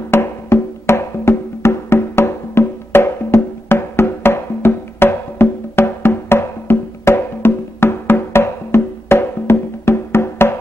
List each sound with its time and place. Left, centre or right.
0.1 s music: left